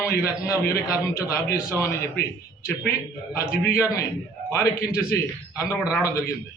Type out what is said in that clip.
ఈ రకంగా వేరే కారణం చేత ఆఫ్ చేస్తామని చెప్పి ఆ దివ్య గారిని వారెక్కించేసి అందరూ కూడా రావడం జరిగింది.